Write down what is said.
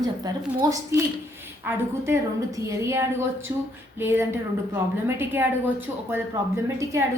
చెప్పారు. మోస్ట్లీ అడిగితే రెండు థియరీ అడగొచ్చు, లేదంటే రెండు ప్రాబ్లమెటికే అడగొచ్చు. ఒకవేళ ప్రాబ్లమెటికే.